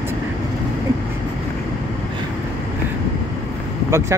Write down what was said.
Bagsak.